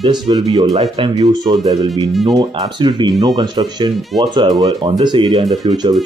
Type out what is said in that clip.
This will be your lifetime view, so there will be absolutely no construction whatsoever on this area in the future, which